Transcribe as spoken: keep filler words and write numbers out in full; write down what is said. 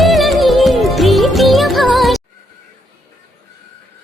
ಪ್ರೀತಿಯ ಭಾಷೆ.